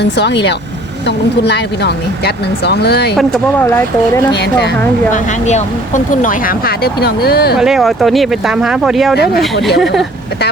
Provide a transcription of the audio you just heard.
12นี่แล้ว ต้องลงทุนหลายพี่น้องนี่จัด12เลย เพิ่นก็บ่เว้าหลายโตเด้อเนาะ แม่นจ้ะ เว้าหางเดียว มาหางเดียวคนทุนหน่อยหามพาเด้อพี่น้องเด้อ ว่าเลขออกตัวนี้ไปตามหาพ่อเดียวเด้อ ตามหาคนเดียวไปตาม